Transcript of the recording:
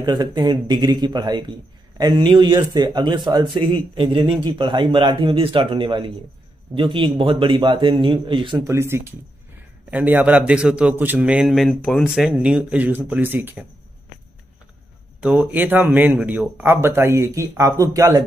कर सकते हैं डिग्री की पढ़ाई भी। And new year से, अगले साल से ही इंजीनियरिंग की पढ़ाई मराठी में भी स्टार्ट होने वाली है, जो कि एक बहुत बड़ी बात है new education policy की। एंड यहाँ पर आप देख सकते हो कुछ main main points हैं new education policy के। तो ये था मेन वीडियो। आप बताइए कि आपको क्या लगता।